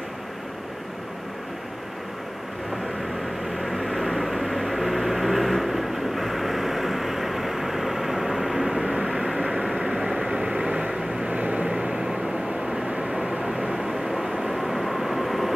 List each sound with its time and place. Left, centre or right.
3.5 s vehicle: centre
10.1 s vehicle: right
11.2 s vehicle: right
11.6 s vehicle: right
13.7 s vehicle: centre
14.1 s vehicle: centre